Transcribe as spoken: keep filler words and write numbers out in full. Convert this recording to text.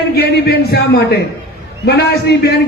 ગેનીબેન શા માટે? બનાસની બેન.